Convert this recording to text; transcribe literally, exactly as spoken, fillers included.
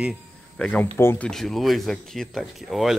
Pegar um ponto de luz aqui, tá aqui. Olha.